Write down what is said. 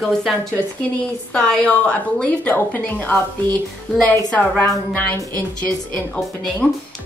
Goes down to a skinny style. I believe the opening of the legs are around 9 inches in opening.